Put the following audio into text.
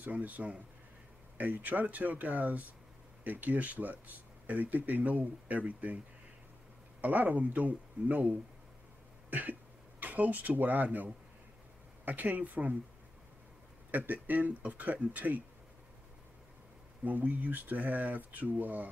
On its own. And you try to tell guys and Gearslutz, and they think they know everything. A lot of them don't know close to what I know. I came from at the end of cutting tape when we used to have to